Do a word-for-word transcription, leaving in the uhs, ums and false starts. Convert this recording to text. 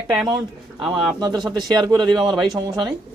একটা অ্যামাউন্ট আপনাদের সাথে শেয়ার করে দিবে আমার ভাই, সমস্যা নেই।